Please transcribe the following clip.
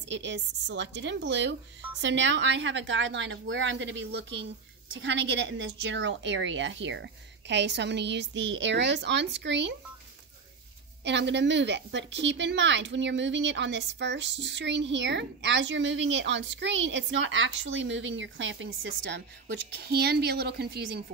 It is selected in blue. So now I have a guideline of where I'm going to be looking to kind of get it in this general area here. Okay, so I'm going to use the arrows on screen and I'm going to move it. But keep in mind, when you're moving it on this first screen here, as you're moving it on screen, it's not actually moving your clamping system, which can be a little confusing for.